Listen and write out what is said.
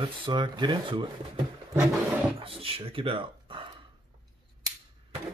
Let's get into it. Let's check it out.